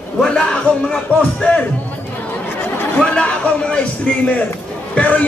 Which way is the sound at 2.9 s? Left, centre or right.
Centre.